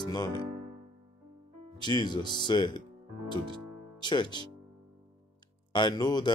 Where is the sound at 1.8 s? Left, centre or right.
Centre.